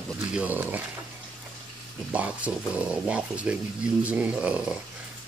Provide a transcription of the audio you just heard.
The box of waffles that we're using.